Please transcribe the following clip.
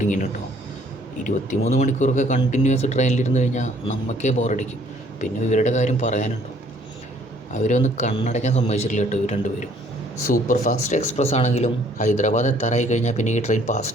കേട്ടോ. 23 മണിക്കൂറൊക്കെ കണ്ടിന്യൂസ് ട്രെയിനിലിരുന്ന് കഴിഞ്ഞാൽ നമുക്കേ ബോറടിക്കും. പിന്നെ ഇവരുടെ കാര്യം പറയാനുണ്ടോ? അവരൊന്ന് കണ്ണടയ്ക്കാൻ സമ്മതിച്ചിട്ടില്ല കേട്ടോ ഇവർ രണ്ടുപേരും. Super fast express ആണെങ്കിലും ഹൈദരാബാദ് എത്താറായി കഴിഞ്ഞാൽ പിന്നെ ഈ ട്രെയിൻ.